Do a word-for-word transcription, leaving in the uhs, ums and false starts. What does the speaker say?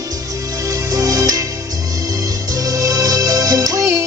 And we